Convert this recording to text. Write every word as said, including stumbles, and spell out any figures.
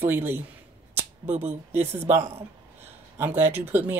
Lily, boo boo, this is bomb. I'm glad you put me